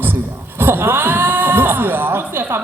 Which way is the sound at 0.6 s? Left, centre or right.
Right.